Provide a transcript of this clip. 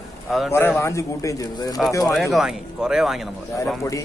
അതുകൊണ്ട് വാങ്ങി കൂട്ടുകയും ചെയ്തു. കുറേ വാങ്ങി നമ്മൾ.